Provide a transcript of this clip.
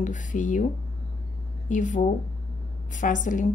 Fio e faço ali um